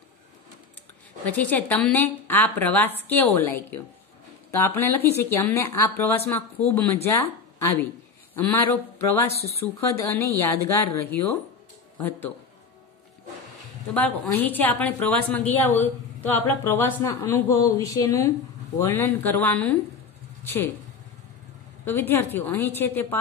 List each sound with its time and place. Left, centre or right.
1.2 s a woman's voice: centre
9.3 s speech: left
9.8 s a woman's voice: centre
13.9 s a woman's voice: centre
21.8 s a woman's voice: centre